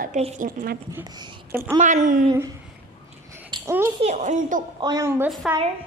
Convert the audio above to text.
Guys, Ip Man. Ip Man. Ini sih untuk orang besar.